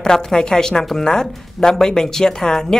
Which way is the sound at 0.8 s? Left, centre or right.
Centre.